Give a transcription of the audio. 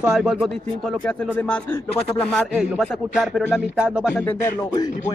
Algo distinto a lo que hacen los demás. Lo vas a plasmar, ey, lo vas a escuchar, pero en la mitad no vas a entenderlo. Y bueno.